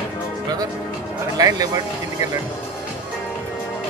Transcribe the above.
Brother, line లేవండి, కిందికి వెళ్ళండి.